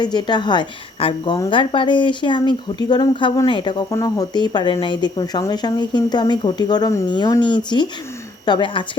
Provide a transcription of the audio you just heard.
যেটা হয়। আর গঙ্গার পাড়ে এসে আমি ঘটি গরম খাবো না, এটা কখনো হতেই পারে না। এই দেখুন, সঙ্গে সঙ্গে কিন্তু আমি ঘটি গরম নিয়েও নিয়েছি। তবে আজকে।